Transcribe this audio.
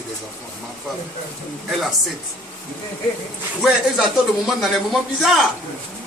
Des enfants, ma femme, elle a 7. Ouais, elles attendent le moment dans les moments bizarres.